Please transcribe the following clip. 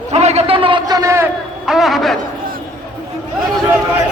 সবাইকে ধন্যবাদ জানিয়ে আল্লাহ হাফেজ।